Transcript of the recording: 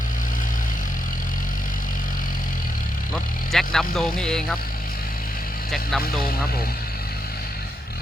รถแจ็คดำโดงนี่เองครับ แจ็คดำโดงครับผม